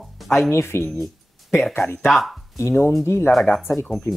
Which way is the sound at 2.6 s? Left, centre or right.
Left.